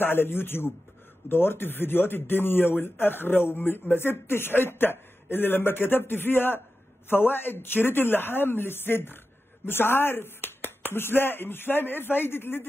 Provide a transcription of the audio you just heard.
على اليوتيوب ودورت في فيديوهات الدنيا والآخرة وما سبتش حتة اللي لما كتبت فيها فوائد شريط اللحام للصدر. مش عارف، مش لاقي، مش فاهم إيه فايده اللي انت.